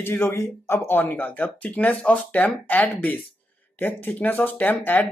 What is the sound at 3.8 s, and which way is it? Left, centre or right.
Speech, left.